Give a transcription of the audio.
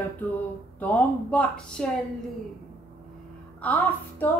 Του τον Μπαξέλη. Αυτό.